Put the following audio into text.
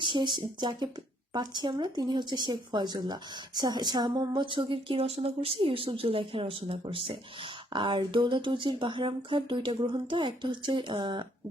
শেষ যাকে পাচ্ছি আমরা তিনি হচ্ছে শেখ ফয়জুল্লাহ। শাহ মোহাম্মদ সগীর কি রচনা করছে? ইউসুফ জুলাইখা রচনা করছে। আর দৌলত উজির বাহরাম খান দুইটা গ্রন্থ, একটা হচ্ছে